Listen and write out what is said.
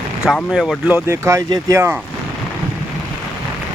સામે વડલો દેખાય છે ત્યાં.